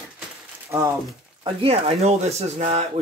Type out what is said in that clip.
Again, I know this is not what